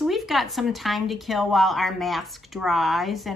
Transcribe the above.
We've got some time to kill while our mask dries, and